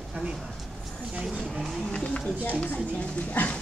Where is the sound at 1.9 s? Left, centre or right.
Left.